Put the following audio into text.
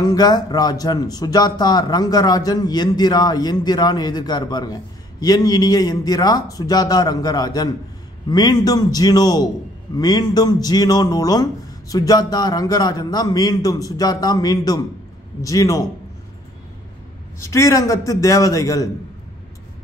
ரங்கராஜன். சுஜாதா ரங்கராஜன் எந்திரா, எந்திரான்னு எழுதியிருக்காரு பாருங்க. என் இனிய எந்திரா, சுஜாதா ரங்கராஜன். மீண்டும் ஜீனோ, மீண்டும் ஜீனோ நூலும் சுஜாதா ரங்கராஜன் தான். மீண்டும் சுஜாதா, மீண்டும் ஜீனோ. ஸ்ரீரங்கத்து தேவதைகள்.